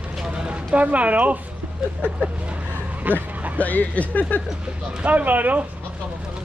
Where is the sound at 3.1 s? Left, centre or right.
Right.